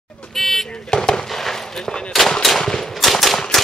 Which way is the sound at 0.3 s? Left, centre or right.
Centre.